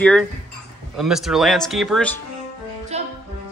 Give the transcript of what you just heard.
Here, Mr. Landscapers.